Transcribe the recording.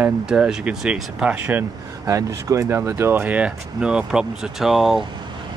And as you can see, it's a Passion, and just going down the door here, no problems at all.